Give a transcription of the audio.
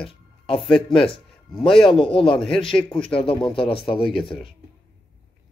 Affetmez. Mayalı olan her şey kuşlarda mantar hastalığı getirir.